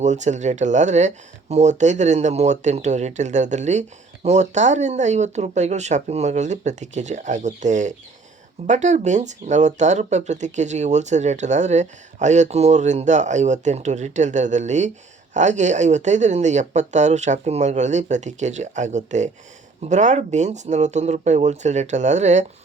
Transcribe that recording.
Wholesale ರೇಟಲ್ಲಾದರೆ 35ರಿಂದ 38 retail ದರದಲ್ಲಿ, 36ರಿಂದ 50 ರೂಪಾಯಿಗಳು shopping ಮಾಲ್ಗಳಲ್ಲಿ ಪ್ರತಿ ಕೆಜಿ ಆಗುತ್ತೆ. ಬಟರ್ ಬೀನ್ಸ್ 46 ರೂಪಾಯಿ ಪ್ರತಿ ಕೆಜಿಗೆ ಹೋಲ್ಸೇಲ್ ರೇಟಲ್ಲಾದರೆ 53ರಿಂದ 58 ರಿಟೇಲ್ ದರದಲ್ಲಿ, ಹಾಗೆ 55ರಿಂದ 76 ಶಾಪಿಂಗ್ ಮಾಲ್ಗಳಲ್ಲಿ ಪ್ರತಿ ಕೆಜಿ ಆಗುತ್ತೆ. ಬ್ರಾಡ್ ಬೀನ್ಸ್ 41 ರೂಪಾಯಿ ಹೋಲ್ಸೇಲ್ ರೇಟಲ್ಲಾದರೆ.